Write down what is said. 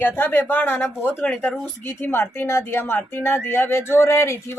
था बे बाणा ना बहुत घणी तो रूस गई थी, म्हारे ती ना दिया, म्हारे ती ना दिया। बे जो रह रही थी।